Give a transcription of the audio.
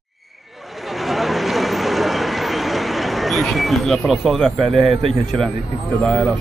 Bu işi üzrə prosessual rəhbərliyi həyata keçirən ibtidai.